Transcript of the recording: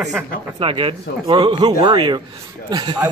That's not good. Or who were you? I